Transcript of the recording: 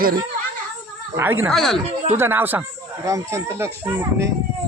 ऐक ना, तुझं नाव सांग. रामचंद्र लक्ष्मण मुकणे.